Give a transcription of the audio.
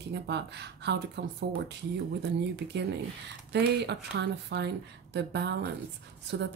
About how to come forward to you with a new beginning. They are trying to find the balance so that